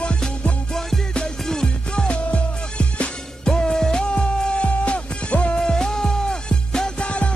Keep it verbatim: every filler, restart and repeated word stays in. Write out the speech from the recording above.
O bonde destruidor. Oh, oh, oh, oh, Cesarão.